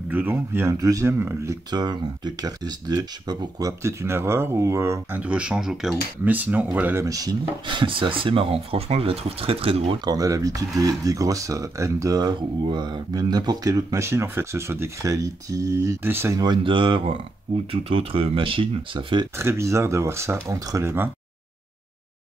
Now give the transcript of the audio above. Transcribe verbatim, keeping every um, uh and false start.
Dedans, il y a un deuxième lecteur de carte S D. Je sais pas pourquoi, peut-être une erreur ou euh, un de rechange au cas où. Mais sinon, voilà la machine. C'est assez marrant. Franchement, je la trouve très très drôle quand on a l'habitude des, des grosses Ender ou euh, même n'importe quelle autre machine en fait, que ce soit des Creality, des Sidewinder ou toute autre machine. Ça fait très bizarre d'avoir ça entre les mains.